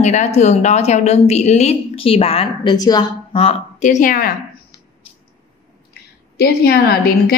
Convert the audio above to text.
Người ta thường đo theo đơn vị lít khi bán, được chưa? Đó. Tiếp theo nào. Tiếp theo là đến.